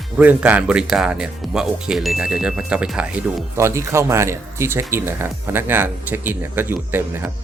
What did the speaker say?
เรื่องการบริการเนี่ยผมว่าโอเคเลยนะ เดี๋ยวจะไปถ่ายให้ดู ตอนที่เข้ามาเนี่ยที่เช็คอินนะฮะพนักงานเช็คอินเนี่ยก็อยู่เต็มนะครับ